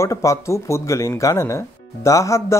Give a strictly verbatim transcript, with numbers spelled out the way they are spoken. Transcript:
පත් වූ පුද්ගලයින් ගණන දාහත්.